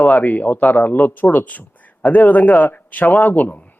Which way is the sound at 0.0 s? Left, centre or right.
Left.